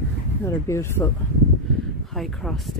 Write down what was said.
Another beautiful high cross.